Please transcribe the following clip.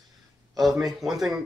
of me. One thing